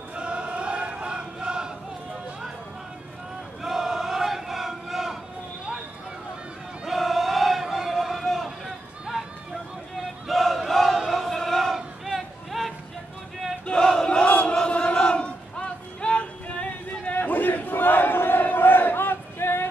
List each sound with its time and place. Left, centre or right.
0.1 s chant: right
3.6 s chant: centre
6.9 s chant: centre
7.6 s a sound: centre
10.2 s battle cry: centre
11.1 s a sound: centre
13.7 s battle cry: centre
14.8 s a sound: left
17.1 s battle cry: left